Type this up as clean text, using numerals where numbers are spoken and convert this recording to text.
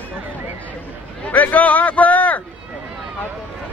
Way to go, Harper!